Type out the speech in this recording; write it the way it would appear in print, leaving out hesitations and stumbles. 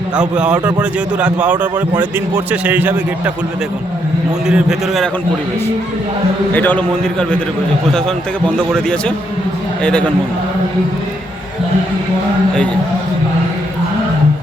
তাও 12টার পরে, যেহেতু রাত 12টার পরে পরের দিন পড়ছে, সেই হিসাবে গেটটা খুলবে। দেখুন মন্দিরের ভেতরকার এখন পরিবেশ। এটা হলো মন্দিরকার ভেতরে পরিবেশ, প্রশাসন থেকে বন্ধ করে দিয়েছে। এই দেখুন মন্দির, এই যে।